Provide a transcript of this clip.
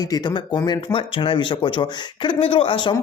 તમે કોમેન્ટમાં જણાવી શકો છો. ખેડૂત મિત્રો, આ.